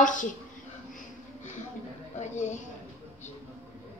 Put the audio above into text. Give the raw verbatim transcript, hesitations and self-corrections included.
Όχι. Οκ.